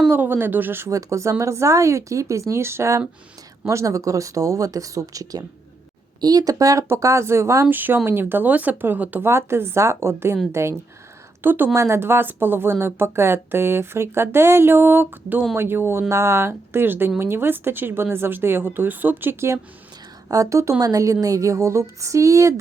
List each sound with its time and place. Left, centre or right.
0.1 s a woman's voice: right
0.9 s a woman's voice: right
6.8 s speech: right
7.7 s a woman's voice: right
9.3 s speech: right
11.4 s a woman's voice: right
11.7 s a woman's voice: right
20.2 s a woman's voice: right